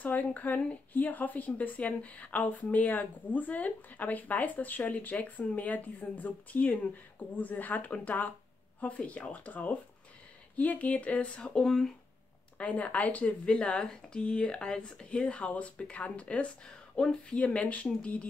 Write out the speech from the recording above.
Erzeugen können. Hier hoffe ich ein bisschen auf mehr Grusel, aber ich weiß, dass Shirley Jackson mehr diesen subtilen Grusel hat und da hoffe ich auch drauf. Hier geht es um eine alte Villa, die als Hill House bekannt ist und vier Menschen, die die